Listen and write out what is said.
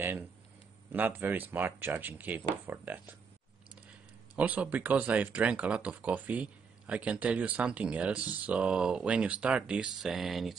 And not very smart charging cable for that. Also, because I've drank a lot of coffee, I can tell you something else. So when you start this and it's